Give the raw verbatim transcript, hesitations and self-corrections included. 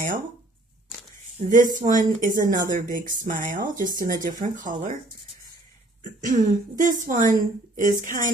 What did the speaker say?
This one is another big smile, just in a different color. This one is kind